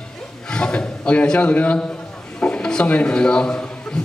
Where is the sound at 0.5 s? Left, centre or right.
Centre.